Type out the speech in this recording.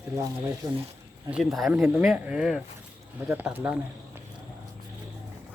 จะลองเอาไว้ช่วงนี้มากินถ่ายมันเห็นตรงนี้เออ มันจะตัดแล้วเนี่ย